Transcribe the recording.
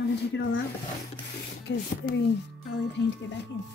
I'm going to take it all out because it'd be probably a pain to get back in.